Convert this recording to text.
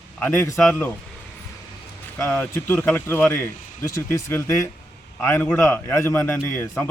అనేక సార్లు చిత్తూరు కలెక్టర్ వారి దృష్టికి తీసుకెళ్తే ఆయన కూడా యాజమాన్యాన్ని.